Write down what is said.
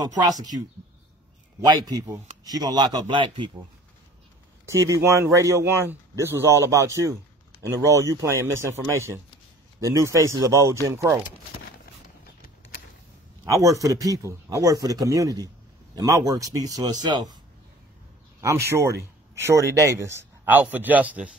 Gonna prosecute white people. She gonna lock up black people. TV One, Radio One, this was all about you and the role you play in misinformation. The new faces of old Jim Crow. I work for the people. I work for the community. And my work speaks for itself. I'm Shorty, Shorty Davis, out for justice.